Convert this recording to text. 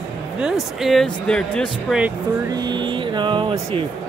This is their disc brake 30, no, let's see.